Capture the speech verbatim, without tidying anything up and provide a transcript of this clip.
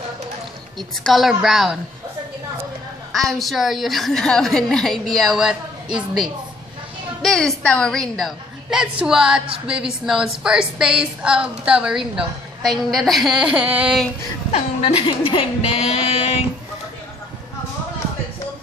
It's color brown. I'm sure you don't have an idea what is this. This is tamarindo. Let's watch Baby Snow's first taste of tamarindo. Ding ding ding, ding ding ding ding.